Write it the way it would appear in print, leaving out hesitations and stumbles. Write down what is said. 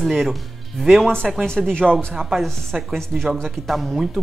Brasileiro, vê uma sequência de jogos, rapaz, essa sequência de jogos aqui tá muito